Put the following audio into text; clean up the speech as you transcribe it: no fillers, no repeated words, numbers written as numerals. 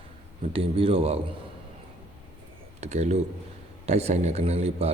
မတင်ပြီးတော့ပါဘူး။တကယ်လို့တိုက်ဆိုင်တဲ့ဂဏန်းလေးပါ။